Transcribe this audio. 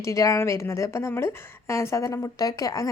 മെറ്റീരിയലാണ് വരുന്നത്. അപ്പോൾ നമ്മൾ സാധാരണ മുട്ടയൊക്കെ അങ്ങനെ.